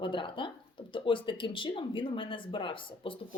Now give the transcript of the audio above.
Квадрата. Тобто ось таким чином він у мене збирався поступово.